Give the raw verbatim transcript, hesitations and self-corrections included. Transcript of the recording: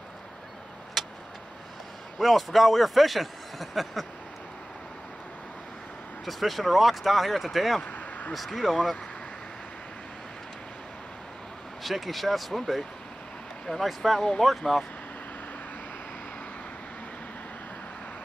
We almost forgot we were fishing. Just fishing the rocks down here at the dam. A mosquito on it. Shaking shad swim bait. Yeah, a nice fat little largemouth.